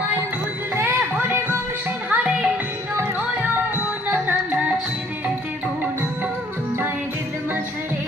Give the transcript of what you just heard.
বুঝলে হরিবংশীধারী না না না, ছেড়ে দেব না তোমায় হৃদ মাঝারে।